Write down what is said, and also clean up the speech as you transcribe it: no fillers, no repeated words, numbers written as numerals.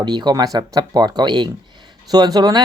ดีเข้ามา support เขาเอง ส่วนโซโลนา